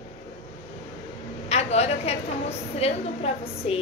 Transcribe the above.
Agora eu quero estar mostrando pra vocês.